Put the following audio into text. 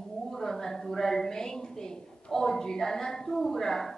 Sicuro, naturalmente, oggi la natura.